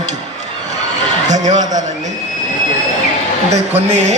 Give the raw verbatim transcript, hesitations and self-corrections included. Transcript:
ధన్యవాదాలండి. అంటే కొన్ని.